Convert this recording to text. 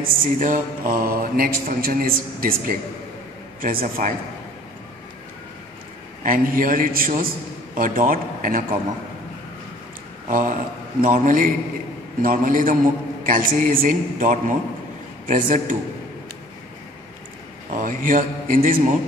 See the next function is display. Press the 5 and here it shows a dot and a comma. Normally the Calcy is in dot mode. Press the 2. Here in this mode